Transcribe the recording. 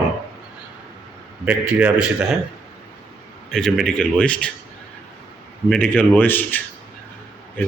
Bacteria বেশি থাকে। এই যে medical West.